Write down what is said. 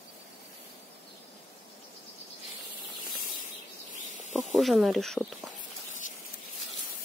Похоже на решетку.